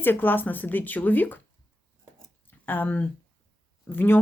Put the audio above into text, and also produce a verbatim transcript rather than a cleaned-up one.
Як класно сидить чоловік. Ем, в нього.